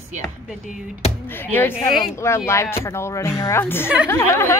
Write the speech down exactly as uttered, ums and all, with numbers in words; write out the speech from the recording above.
Yeah. The dude. Yeah. You're just have a, we're a live turtle running around.